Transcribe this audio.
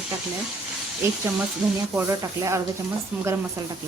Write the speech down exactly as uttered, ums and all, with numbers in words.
टाकलं आहे, एक चम्मच धनिया पावडर टाकला आहे, अर्धा चम्मच गरम मसाला टाकला.